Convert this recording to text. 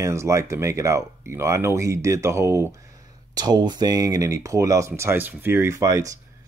Like to make it out. You know, I know he did the whole toe thing and then he pulled out some Tyson Fury fights.